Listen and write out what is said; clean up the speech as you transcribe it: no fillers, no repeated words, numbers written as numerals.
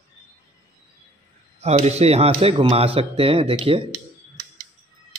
और इसे यहाँ से घुमा सकते हैं। देखिए।